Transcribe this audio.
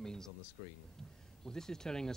Means on the screen? Well, this is telling us.